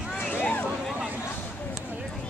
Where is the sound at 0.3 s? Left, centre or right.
Left.